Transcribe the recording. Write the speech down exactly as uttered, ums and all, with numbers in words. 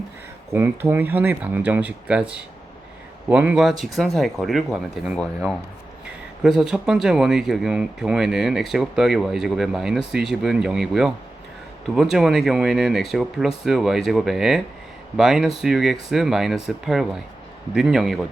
공통현의 방정식까지 원과 직선 사이의 거리를 구하면 되는 거예요. 그래서 첫 번째 원의 경우, 경우에는 x제곱 더하기 y제곱에 마이너스 이십은 영이고요. 두 번째 원의 경우에는 x제곱 플러스 y제곱에 마이너스 육 엑스 마이너스 팔 와이는 영이거든요.